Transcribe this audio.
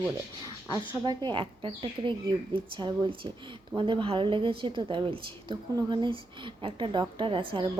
বলে। আর সবাইকে একটা একটা করে গিফট দিচ্ছে আর বলছে তোমাদের ভালো লেগেছে তো, তাই বলছে। তখন ওখানে একটা ডক্টর আছে আর।